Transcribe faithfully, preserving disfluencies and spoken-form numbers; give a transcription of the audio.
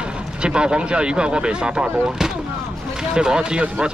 这包皇家鱼块我卖三百块，这无我只有一包。